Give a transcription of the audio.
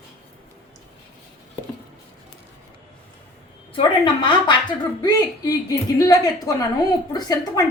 చూడండి అమ్మా, పచ్చడి రుబ్బి ఈ గిన్నెలోకి ఎత్తుకున్నాను. ఇప్పుడు చింతపండు.